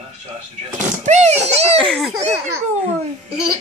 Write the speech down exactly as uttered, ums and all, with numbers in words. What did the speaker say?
Be you, sneaky boy.